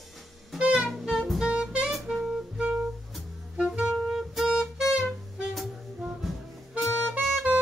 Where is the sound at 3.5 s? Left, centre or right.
Centre.